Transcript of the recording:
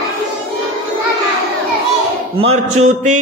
મરચું.